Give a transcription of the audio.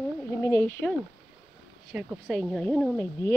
Illumination. Share ko sa inyo. Ayun oh, may deer.